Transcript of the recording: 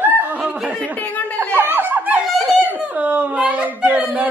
എനിക്ക് കിട്ടിയ കൊണ്ടല്ലേ. Oh my God.